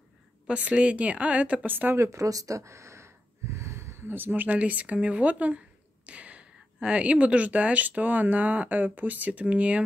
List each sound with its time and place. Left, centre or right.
0.5 s speech: centre
1.7 s speech: right
2.0 s a sound: right
4.6 s speech: right